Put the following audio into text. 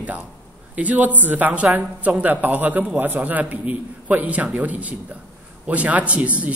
高。也就是说，脂肪酸中的饱和跟不饱和脂肪酸的比例会影响流体性的。我想要解释一。